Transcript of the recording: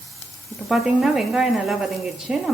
இப்போ பார்த்திங்கன்னா வெங்காயம் நல்லா வதங்கிடுச்சு.